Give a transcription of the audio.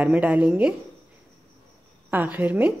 में डालेंगे आखिर में।